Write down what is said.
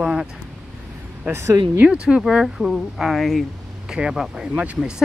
What a certain YouTuber who I care about very much may say.